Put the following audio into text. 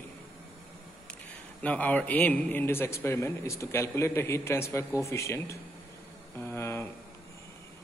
Now our aim in this experiment is to calculate the heat transfer coefficient.